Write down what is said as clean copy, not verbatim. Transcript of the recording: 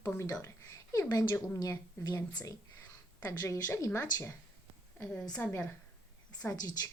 Pomidory. Ich będzie u mnie więcej. Także jeżeli macie zamiar sadzić